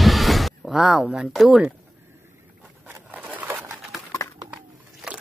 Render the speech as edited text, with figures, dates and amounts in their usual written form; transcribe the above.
Wow, mantul.